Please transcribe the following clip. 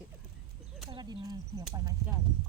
เพราะว่าดินมันเหนียวไปไหม ได้